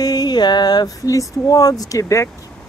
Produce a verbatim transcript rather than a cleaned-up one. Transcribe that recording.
Euh, l'histoire du Québec.